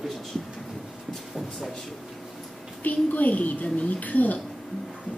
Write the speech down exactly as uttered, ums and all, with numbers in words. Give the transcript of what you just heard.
个小时。冰柜里的尼克。